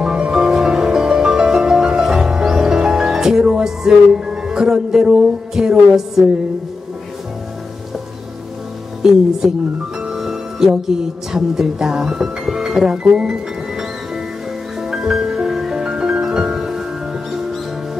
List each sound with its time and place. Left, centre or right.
0.0 s music: centre
5.5 s speech: centre
9.0 s speech: centre
10.0 s music: centre
11.3 s speech: centre
13.0 s music: centre